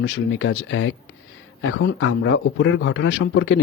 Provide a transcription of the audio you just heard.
অনুশীলনী কাজ 1। এখন আমরা উপরের ঘটনা সম্পর্কে।